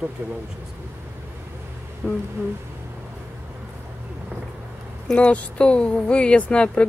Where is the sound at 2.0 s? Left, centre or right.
Centre.